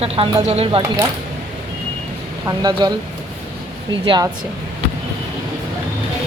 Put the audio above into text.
ঠান্ডা জলের বাটি রাখ, ঠান্ডা জল ফ্রিজে আছে।